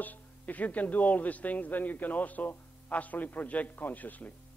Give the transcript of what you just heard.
If you can do all these things, then you can also astrally project consciously.